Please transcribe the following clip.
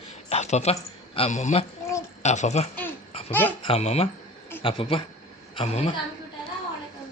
அப்பப்பா அம்மம்மா, அப்பப்பா அப்பப்பா அம்மம்மா, அப்பப்பா அம்மம்மா.